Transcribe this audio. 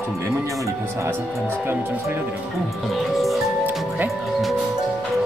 좀 레몬향을 입혀서 아삭한 식감을 좀 살려드렸고. 그래?